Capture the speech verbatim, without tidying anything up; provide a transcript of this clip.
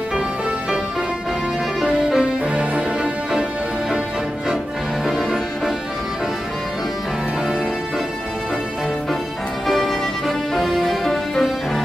(no speech)